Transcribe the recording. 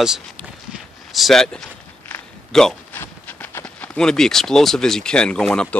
Set, go. You want to be explosive as you can going up